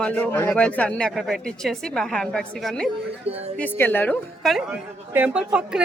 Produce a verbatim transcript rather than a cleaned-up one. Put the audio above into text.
వాళ్ళు మొబైల్స్ అన్నీ అక్కడ పెట్టించేసి మా హ్యాండ్ బ్యాగ్స్ ఇవన్నీ తీసుకెళ్లారు. కానీ టెంపుల్ పక్కనే.